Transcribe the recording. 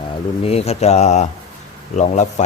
รุ่นนี้เขาจะ รองรับไฟ